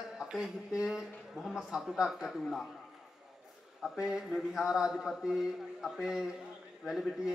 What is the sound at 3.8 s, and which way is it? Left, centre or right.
A man's voice, centre.